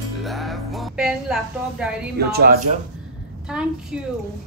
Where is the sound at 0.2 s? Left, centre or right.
Centre.